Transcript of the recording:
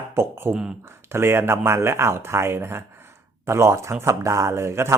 ปกคลุมทะเลอันดามันและอ่าวไทยนะฮะ ตลอดทั้งสัปดาห์เลยก็ทำ